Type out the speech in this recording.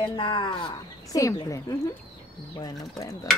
Simple. Bueno, pues entonces.